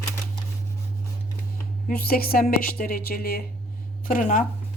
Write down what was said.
185 dereceli fırına.